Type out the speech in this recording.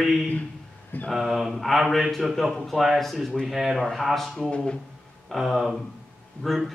Read. I read to a couple classes. We had our high school group.